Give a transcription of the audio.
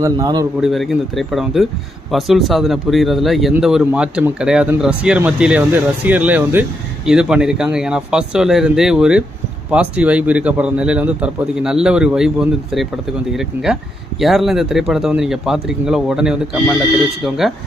முதல் 400 கோடி வரைக்கும் இந்த திரைப்படம் வந்து வசூல் சாதனை புரிகிறதுல எந்த ஒரு மாற்றமும் கிடையாதுன்னு ரசிகர் மத்தியிலே வந்து ரசிகர்களே வந்து இது பண்ணியிருக்காங்க. ஏன்னா ஃபர்ஸ்ட் ஷோல இருந்தே ஒரு பாசிட்டிவ் வைப் இருக்கப்படுற நிலையில் வந்து தற்போதைக்கு நல்ல ஒரு வைப் வந்து இந்த திரைப்படத்துக்கு வந்து இருக்குங்க. யாரெல்லாம் இந்த திரைப்படத்தை வந்து நீங்கள் பார்த்துருக்கீங்களோ உடனே வந்து கமெண்டில் தெரிவிச்சுக்கோங்க.